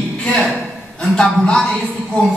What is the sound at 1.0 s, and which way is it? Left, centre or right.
Speech, centre.